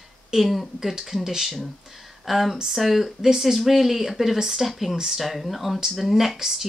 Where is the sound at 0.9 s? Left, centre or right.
Centre.